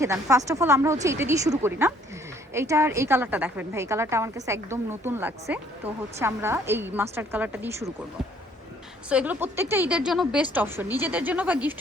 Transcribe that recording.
Then. First of all আমরা হচ্ছে এটা দিয়ে শুরু করি না, এইটার এই কালারটা দেখবেন ভাই, এই কালারটা আমার কাছে একদম নতুন লাগছে। তো হচ্ছে আমরা এই মাস্টার্ড কালারটা দিয়ে শুরু করব। সো এগুলো প্রত্যেকটা ঈদের জন্য বেস্ট অপশন, নিজেদের জন্য বা গিফট।